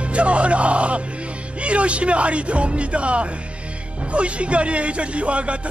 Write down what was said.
전하, 이러시면 아니 되옵니다. 구신간이 예전 이와 같아.